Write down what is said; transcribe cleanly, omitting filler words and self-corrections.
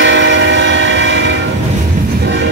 (no speech)